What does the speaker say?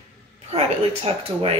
Privately tucked away.